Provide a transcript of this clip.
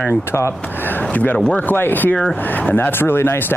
Top. You've got a work light here, and that's really nice to